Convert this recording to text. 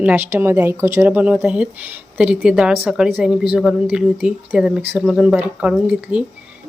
नाश्त्यामध्ये आई कचोऱ्या बनवत आहेत. तर इथे डाळ सकाळीच आईने भिजू घालून दिली होती, ती आता मिक्सरमधून बारीक काढून घेतली.